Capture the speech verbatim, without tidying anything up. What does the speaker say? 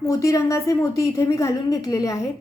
मोती रंगाचे मोती इथे मी घालून घेतलेले आहेत.